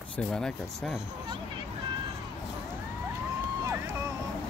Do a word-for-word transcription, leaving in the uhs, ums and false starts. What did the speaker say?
Se van a casar.